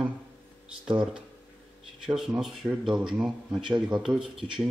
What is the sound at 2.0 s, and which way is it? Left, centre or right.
Speech, centre.